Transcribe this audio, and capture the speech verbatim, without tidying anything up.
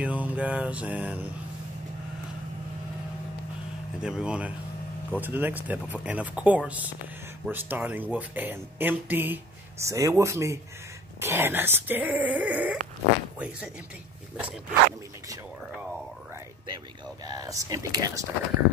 Guys, and and then we're gonna go to the next step. And of course, we're starting with an empty, say it with me, canister. Wait, is that empty? It looks empty. Let me make sure. All right, there we go, guys. Empty canister.